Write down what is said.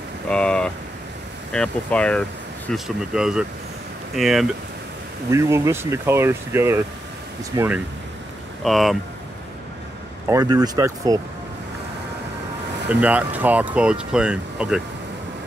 Amplifier system that does it. And we will listen to Colors together this morning. I want to be respectful and not talk while it's playing. Okay.